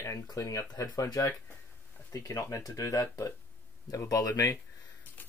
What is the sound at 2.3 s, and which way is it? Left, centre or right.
Speech, left.